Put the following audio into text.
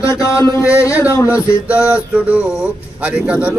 నాటకాలు వేయడంలో సిద్ధహస్తుడు, హరికథలు.